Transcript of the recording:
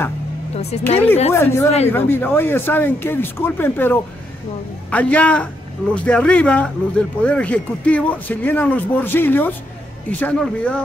Entonces, ¿qué le voy a llevar a mi familia? Oye, ¿saben qué? Disculpen, pero allá los de arriba, los del Poder Ejecutivo, se llenan los bolsillos y se han olvidado.